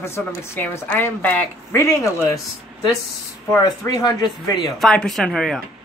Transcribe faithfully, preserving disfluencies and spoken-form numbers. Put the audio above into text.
Episode of Mixed Gamers. I am back reading a list. This for our three hundredth video. five percent hurry up.